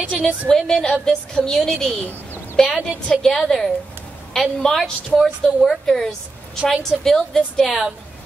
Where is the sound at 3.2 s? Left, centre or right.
Centre.